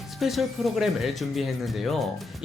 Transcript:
스페셜 프로그램을 준비했는데요.